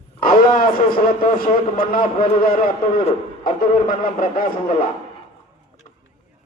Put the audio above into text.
అల్లా ఆశీస్సులతో షేక్ మున్నాఫ్ వలి గారు, అర్ధవీడు మండలం, ప్రకాశం జిల్లా.